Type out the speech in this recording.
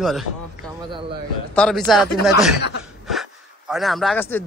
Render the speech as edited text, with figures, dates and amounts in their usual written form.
तर बिचरा तिमीलाई त होइन, हाम्रो आकाशले।